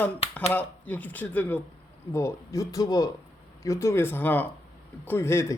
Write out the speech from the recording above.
하나 67등급 뭐 유튜브에서 하나 구입해야 되겠다.